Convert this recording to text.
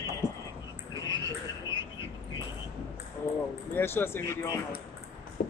Oh, meyɛ sure sɛ wei deɛ ɔma wo.